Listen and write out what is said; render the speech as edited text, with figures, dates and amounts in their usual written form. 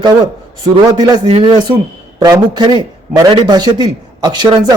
फलकावर सुरुवातीलाच लिहिलेले असून प्रामुख्याने मराठी भाषेतील अक्षरांचा.